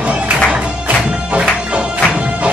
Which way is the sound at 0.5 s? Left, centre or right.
Right.